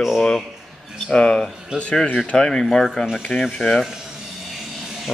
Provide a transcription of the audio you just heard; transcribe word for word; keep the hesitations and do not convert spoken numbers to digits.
Oil. Uh, this here's your timing mark on the camshaft.